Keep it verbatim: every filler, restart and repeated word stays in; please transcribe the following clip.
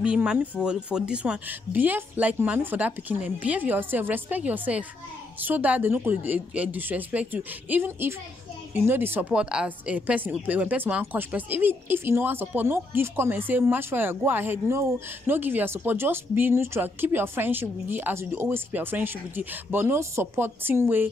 Be mommy for for this one. Behave like mommy for that pikin and behave yourself, respect yourself, so that they no go uh, disrespect you. Even if you know the support as a person, when person want coach person, even if you no want support, no give comment say match fire, go ahead. No, no give your support. Just be neutral. Keep your friendship with you as you always keep your friendship with you, but no supporting way.